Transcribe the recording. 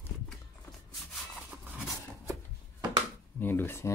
Ini dusnya.